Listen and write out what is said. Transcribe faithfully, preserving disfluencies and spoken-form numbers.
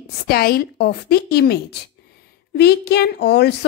Style of the image. We can also